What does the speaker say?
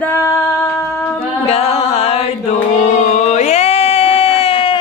Gardo. Yay!